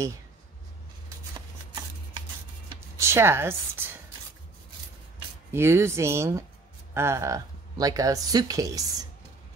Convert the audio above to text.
Chest using like a suitcase.